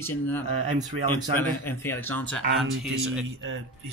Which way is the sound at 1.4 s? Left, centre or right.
Centre.